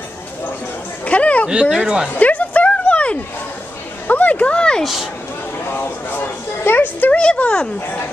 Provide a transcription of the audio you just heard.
Cut it out, bird. There's a third one. There's a third one! Oh my gosh! There's three of them!